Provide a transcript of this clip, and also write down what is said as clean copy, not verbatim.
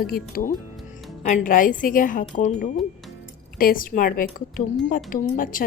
ಆಗಿತ್ತು. ಆ್ಯಂಡ್ ರೈಸಿಗೆ ಹಾಕ್ಕೊಂಡು ಟೇಸ್ಟ್ ಮಾಡಬೇಕು, ತುಂಬ ತುಂಬ.